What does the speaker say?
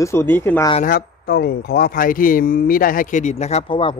สูตรนี้ขึ้นมานะครับ ต้องขออภัยที่ไม่ได้ให้เครดิตนะครับ เพราะว่า